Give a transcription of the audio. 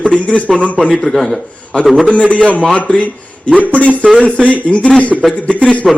எப்படி இன்க்ரீஸ் பண்ணணும்னு பண்ணிட்டு இருக்காங்க. அதை உடனடியா மாற்றி எப்படி சேல்ஸை இன்க்ரீஸ் டிக்ரீஸ் பண்ண.